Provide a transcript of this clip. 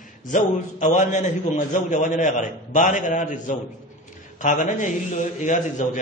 Zawj, a wa ɲaana higo ŋa, zawj a wa ɲaana yaxare. Baane ga na ti zawj. Xa ga na ɲa hillo, i ga ti zawja.